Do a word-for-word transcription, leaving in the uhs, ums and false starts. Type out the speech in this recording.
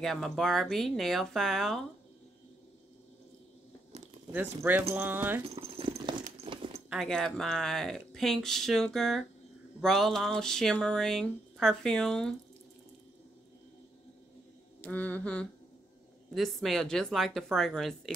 Got my Barbie nail file. This Revlon. I got my Pink Sugar Roll-On Shimmering Perfume. Mm-hmm. This smells just like the fragrance.